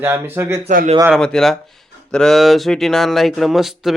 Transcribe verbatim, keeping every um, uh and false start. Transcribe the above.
आम्ही सगळेच चाललोय बारामतीला. तर स्वीटीनं आणला इकडं मस्त.